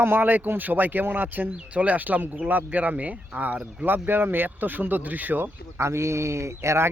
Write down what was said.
আসসালামু আলাইকুম, সবাই কেমন আছেন? চলে আসলাম গোলাপ গ্রামে। আর গোলাপ গ্রামে এত সুন্দর দৃশ্য আমি এর আগে।